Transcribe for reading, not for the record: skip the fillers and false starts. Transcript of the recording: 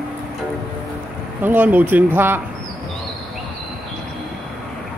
阿安冇轉跨。